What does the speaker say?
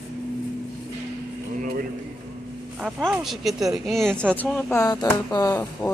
I don't know where to read. I probably should get that again. So 25, 35, 40.